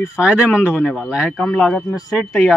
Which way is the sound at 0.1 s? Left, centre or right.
Centre.